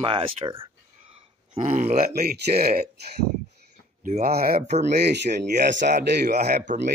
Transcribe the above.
Master. Let me check. Do I have permission? Yes, I do. I have permission.